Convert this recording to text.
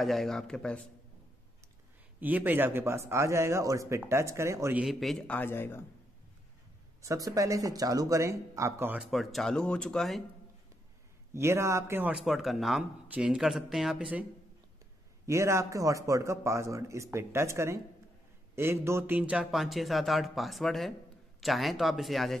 आ जाएगा आपके पास। ये पेज आपके पास आ जाएगा और इस पर टच करें और यही पेज आ जाएगा। सबसे पहले इसे चालू करें। आपका हॉटस्पॉट चालू हो चुका है। ये रहा आपके हॉटस्पॉट का नाम, चेंज कर सकते हैं आप इसे। ये रहा आपके हॉटस्पॉट का पासवर्ड, इस पर टच करें। 1 2 3 4 5 6 7 8 पासवर्ड है। चाहें तो आप इसे यहाँ से